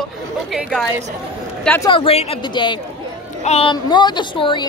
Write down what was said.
Okay, guys, that's our rant of the day. Moral of the story.